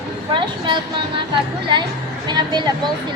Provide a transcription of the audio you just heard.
Fresh milk, mga kagulay, may available sila.